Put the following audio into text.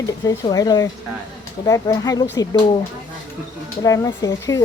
สวยๆเลย ใช่ จะได้ไปให้ลูกศิษย์ดู จะได้ไม่เสียชื่อ